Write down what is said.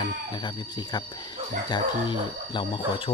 นะครับ FC ครับ หลังจากที่เรามาขอโช